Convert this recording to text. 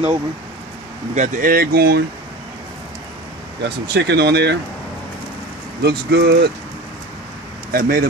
Over. We got the egg on. Got some chicken on there. Looks good. I made a